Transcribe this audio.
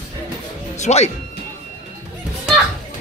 Swipe.